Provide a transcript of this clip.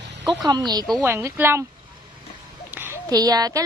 Cúc không nhị của Hoàng Quyết Long. Thì cái